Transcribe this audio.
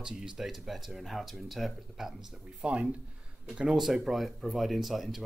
To use data better and how to interpret the patterns that we find, but can also provide insight into